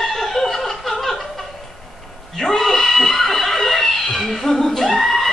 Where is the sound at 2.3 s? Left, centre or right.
Centre.